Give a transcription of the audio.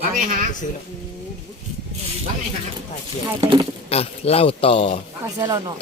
ว่าไงฮะ ว่าไงฮะ อ่ะ เล่าต่อ มาเสียแล้วเนาะ